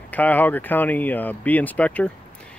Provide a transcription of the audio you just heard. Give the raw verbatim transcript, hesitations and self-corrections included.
Cuyahoga County uh, Bee Inspector.